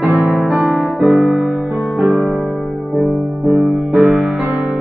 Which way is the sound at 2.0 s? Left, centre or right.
Right.